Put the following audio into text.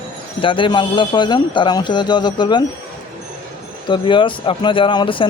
যাদের এই মালগুলো প্রয়োজন তারা আমার সাথে যোগাযোগ করবেন। তো ভিউয়ার্স, আপনারা যারা আমাদের